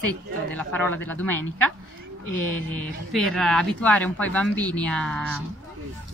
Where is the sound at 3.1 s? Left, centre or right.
Centre.